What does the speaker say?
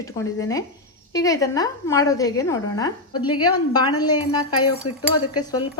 ಇಟ್ಕೊಂಡಿದ್ದೇನೆ. ಈಗ ಇದನ್ನು ಮಾಡೋದು ಹೇಗೆ ನೋಡೋಣ. ಮೊದಲಿಗೆ ಒಂದು ಬಾಣಲೆಯನ್ನು ಕಾಯೋಕಿಟ್ಟು ಅದಕ್ಕೆ ಸ್ವಲ್ಪ